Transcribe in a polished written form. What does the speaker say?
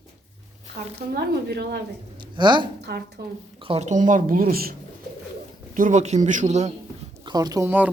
Karton var mı Birol abi? He? Karton. Karton var, buluruz. Dur bakayım bir şurada. Karton var mı?